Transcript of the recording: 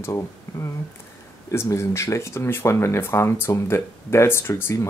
So, ist ein bisschen schlecht. Und mich freuen, wenn ihr Fragen zum Dell Strix 7